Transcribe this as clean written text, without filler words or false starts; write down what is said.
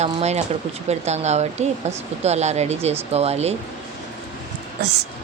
అమ్మాయిని అక్కడ కూర్చోపెడతాం కాబట్టి పసుపుతో అలా రెడీ చేసుకోవాలి.